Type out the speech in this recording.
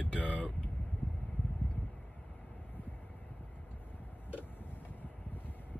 Dub.